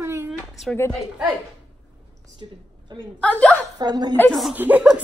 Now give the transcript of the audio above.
So we're good. Hey, hey! Stupid. I mean, friendly. Excuse.